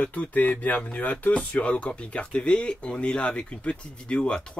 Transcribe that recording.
Toutes et bienvenue à tous sur Allo Camping Car TV. On est là avec une petite vidéo à trois.